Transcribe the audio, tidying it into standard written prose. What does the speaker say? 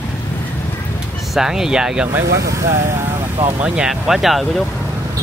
Sáng dài dài gần mấy quán cà phê bà con mở nhạc quá trời cô chú.